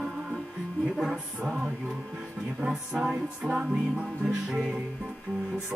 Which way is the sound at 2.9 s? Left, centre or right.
Centre.